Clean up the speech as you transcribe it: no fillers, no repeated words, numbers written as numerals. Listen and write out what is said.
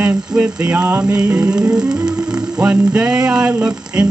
With the army. One day I looked in.